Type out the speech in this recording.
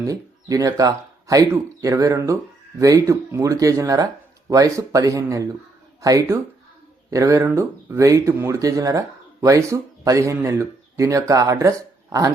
దీని యొక్క height 22, wait 3 కేజీలన్నర, వయసు 15 నెలలు. హైటు 22, వెయిట్ 3 కేజీలన్నర, వయసు 15 నెలలు. దీని యొక్క అడ్రస్.